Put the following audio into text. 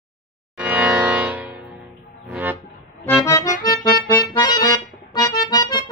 (no speech)